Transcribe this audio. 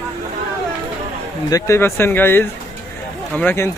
দেখতেই পাচ্ছেন গাইজ, আমরা কিন্তু।